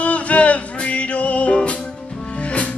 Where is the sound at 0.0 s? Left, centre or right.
Left.